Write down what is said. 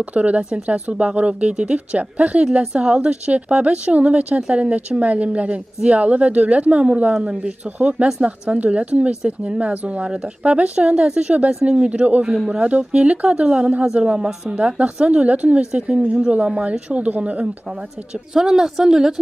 Doktoru dosent Rəsul Bağırov qeyd edib ki, fəxr ediləsi haldır ki, Babək rayonu və kəndlərindəki müəllimlərin, ziyalı və dövlət məmurlarının bir çoxu məhz Naxçıvan Dövlət Universitetinin məzunlarıdır. Babək rayon Təhsil Şöbəsinin müdiri Ovni Muradov yerli kadrların hazırlanmasında Naxçıvan Dövlət Universitetinin mühüm rola malik olduğunu ön plana çəkib. Sonra Naxçıvan Dövlət